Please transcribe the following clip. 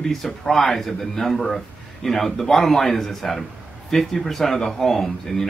Be surprised at the number of, you know, the bottom line is this, Adam, 50% of the homes in the